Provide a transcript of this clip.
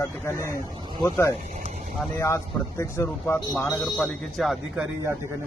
ठिकाणी होत आहे आणि आज प्रत्यक्ष रूपात महानगरपालिकेचे अधिकारी या ठिकाणी.